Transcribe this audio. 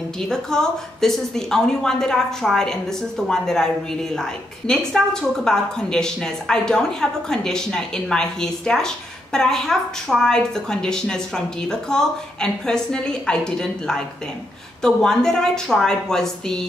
DevaCurl. This is the only one that I've tried, and this is the one that I really like. Next, I'll talk about conditioners. I don't have a conditioner in my hair stash, but I have tried the conditioners from DevaCurl, and personally, I didn't like them. The one that I tried was the